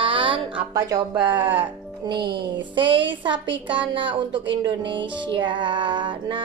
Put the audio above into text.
Apa coba? Nih, Sei Sapikana untuk Indonesia. Nah,